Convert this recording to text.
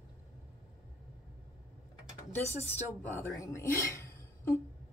This is still bothering me.